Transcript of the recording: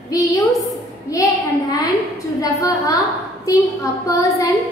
We use a and an to refer a thing, a person.